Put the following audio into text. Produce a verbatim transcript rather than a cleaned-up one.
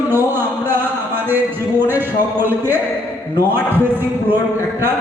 আমরা আমাদের জীবনে সকলকে north facing plot একটা।